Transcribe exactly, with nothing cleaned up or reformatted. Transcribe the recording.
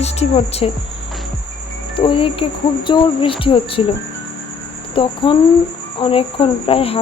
বৃষ্টি পড়ছে, তো ওইদিকে খুব জোর বৃষ্টি হচ্ছিল। তখন অনেকক্ষণ প্রায়।